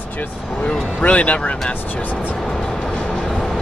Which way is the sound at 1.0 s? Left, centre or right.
Left.